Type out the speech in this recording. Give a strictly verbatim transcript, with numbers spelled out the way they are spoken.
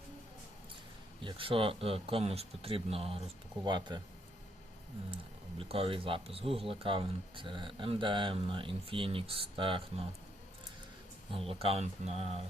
Якщо е, комусь потрібно розпакувати обліковий запис Google аккаунт, M D M на Infinix, Tecno, Google аккаунт на.